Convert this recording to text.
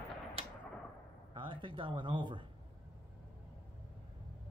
I think that went over.